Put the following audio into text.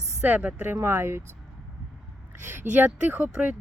Себе тримають. Я тихо пройду.